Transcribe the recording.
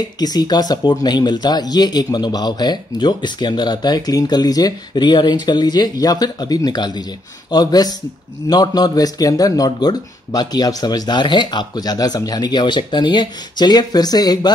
किसी का सपोर्ट नहीं मिलता, ये एक मनोभाव है जो इसके अंदर आता है। क्लीन कर लीजिए, रीअरेंज कर लीजिए या फिर अभी निकाल दीजिए। और waste, north north west के अंदर not good. बाकी आप समझदार हैं, आपको ज्यादा समझाने की आवश्यकता नहीं है। चलिए फिर से एक बार।